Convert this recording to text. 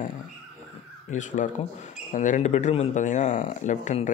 யூஸ்ஃபுல்லாக இருக்கும். அந்த ரெண்டு பெட்ரூம் வந்து பார்த்திங்கன்னா லெஃப்ட் அண்ட்